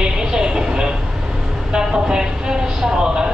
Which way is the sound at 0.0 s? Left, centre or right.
Centre.